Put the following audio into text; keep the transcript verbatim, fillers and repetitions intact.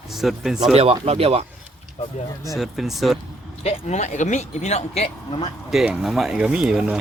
สดเป็นสด รอบเดียววะรอบเดียววะ สดเป็นสด แกะหน่อไม้ก็มีพี่น้องแกะหน่อไม้ แกงน้ำใหม่ก็มีเพิ่นว่า